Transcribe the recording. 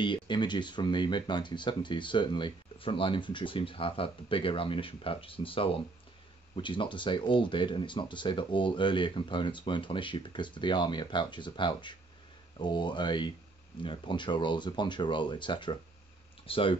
The images from the mid-1970s, certainly, frontline infantry seem to have had the bigger ammunition pouches and so on, which is not to say all did, and it's not to say that all earlier components weren't on issue, because for the army a pouch is a pouch, or a poncho roll is a poncho roll, etc. So